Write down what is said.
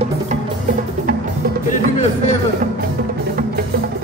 Can you do me a favor?